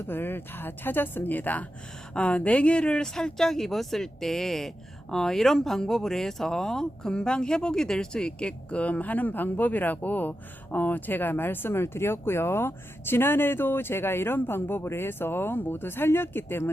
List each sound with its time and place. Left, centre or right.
0.1 s speech: left
2.1 s speech: left